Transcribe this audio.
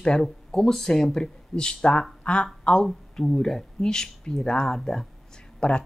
Espero, como sempre, estar à altura, inspirada para